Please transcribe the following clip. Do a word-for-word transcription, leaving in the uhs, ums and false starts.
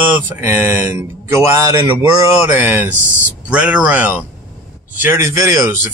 And go out in the world and spread it around. Share these videos.